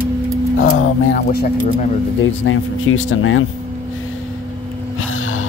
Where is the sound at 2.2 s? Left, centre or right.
Left.